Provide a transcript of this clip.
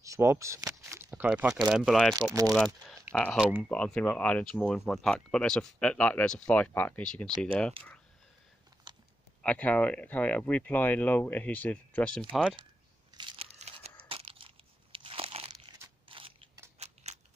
Swabs. I carry a pack of them, but I have got more of them at home. But I'm thinking about adding some more into my pack. But there's a 5-pack, as you can see there. I carry a Reply low adhesive dressing pad.